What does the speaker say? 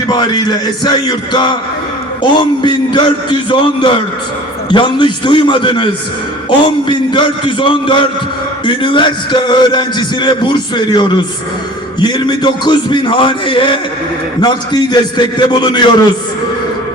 İtibariyle Esenyurt'ta 10.414, yanlış duymadınız, 10.414 üniversite öğrencisine burs veriyoruz. 29.000 haneye nakdi destekte bulunuyoruz.